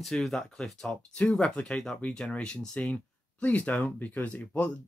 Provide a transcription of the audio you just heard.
To that cliff top to replicate that regeneration scene. Please don't, because it was.